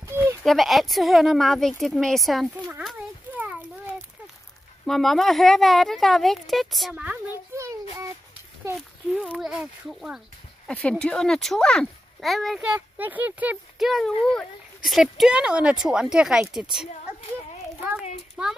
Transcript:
Jeg vil altid høre noget meget vigtigt, Mason. Det er meget vigtigt at løbe efter. Må mamma høre, hvad er det, der er vigtigt? Det er meget vigtigt at sætte dyr ud af naturen. At finde dyr ud af naturen? Nej, man kan sætte dyrene ud. Slip dyrene ud af naturen, det er rigtigt. Okay. Mamma.